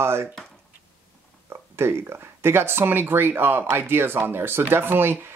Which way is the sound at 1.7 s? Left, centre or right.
Right.